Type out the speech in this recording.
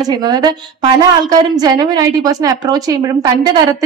ചെയ്യുന്നത്. അതായത് പല ആൾക്കാരും ജെനുവിനായിട്ട് ഈ പേഴ്സണെ അപ്രോച്ച് ചെയ്യുമ്പോഴും തന്റെ തരത്തിൽ.